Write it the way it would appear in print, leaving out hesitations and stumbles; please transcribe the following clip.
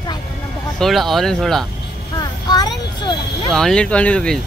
Try करना बहुत। Soda, orange soda. हाँ, ऑरेंज सोडा ना? Only 20 rupees.